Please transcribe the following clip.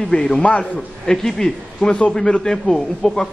Ribeiro. Márcio, a equipe começou o primeiro tempo um pouco.